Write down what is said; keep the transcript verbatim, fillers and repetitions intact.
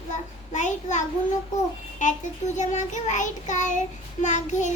वाईट वागू नको, नाहीतर तुझ्या मागे वाईट काळ मागे.